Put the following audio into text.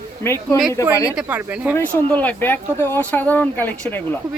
Make করে নিতে পারেন, খুবই সুন্দর লাগবে। এক কথায় অসাধারণ কালেকশন এগুলো। খুবই।